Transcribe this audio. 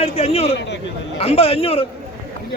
500 50 500.